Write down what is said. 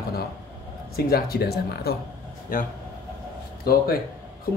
Của nó sinh ra chỉ để giải mã thôi nha. Rồi ok. Không.